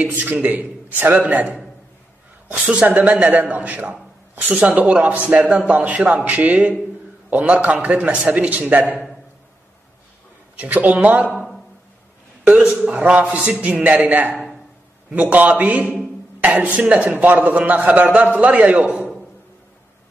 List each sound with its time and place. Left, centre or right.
0.0 s a man's voice: right
2.6 s a man's voice: right
10.6 s a man's voice: right
11.3 s a sound: centre
12.4 s a man's voice: centre
12.9 s a man's voice: right